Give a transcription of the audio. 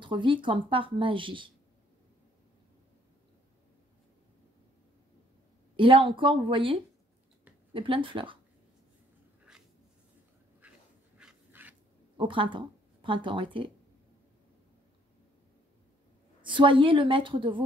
Vie comme par magie. Et là encore, vous voyez, il y a plein de fleurs. Au printemps, printemps, été. Soyez le maître de vos